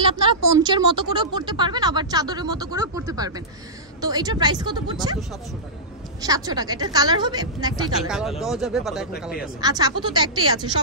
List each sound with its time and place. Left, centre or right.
0.2 s speech: centre
1.1 s a sound: centre
4.0 s a woman's voice: centre
6.2 s a woman's voice: centre
8.1 s speech: centre
9.6 s a woman's voice: centre